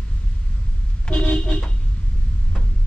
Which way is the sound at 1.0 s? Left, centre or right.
Left.